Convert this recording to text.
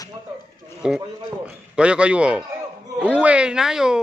Kaya-kaya. Wes, ayo.